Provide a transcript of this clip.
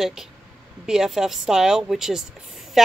BFF style, which is